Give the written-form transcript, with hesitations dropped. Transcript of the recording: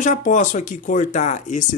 Já posso aqui cortar esses